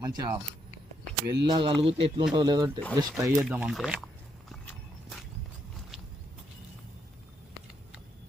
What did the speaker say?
మంచిగా వెళ్ళగలిగితే ఎట్లుంటుందో లేదో జస్ట్ ట్రై చేద్దాం అంతే.